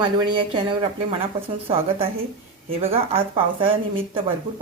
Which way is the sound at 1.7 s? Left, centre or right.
Right.